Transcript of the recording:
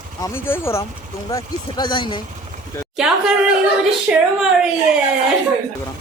আমি জয় করাম, তোমরা কি সেটা জানি না। क्या कर रही हो? मुझे शर्म आ रही है।